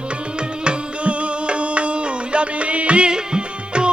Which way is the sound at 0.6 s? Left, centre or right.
Right.